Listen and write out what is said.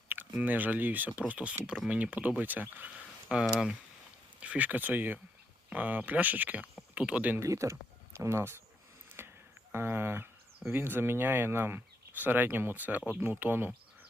Не жаліюся, просто супер, мені подобається. Фішка цієї пляшечки, тут 1 літр у нас. Він заміняє нам в середньому це 1 тонну.